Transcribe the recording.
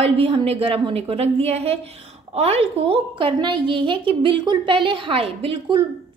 Oil भी हमने गर्म होने को रख दिया है। ऑयल को करना ये है कि बिल्कुल पहले हाई, बिल्कुल।